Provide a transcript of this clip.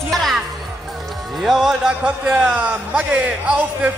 Jawohl, da kommt der Maggi auf die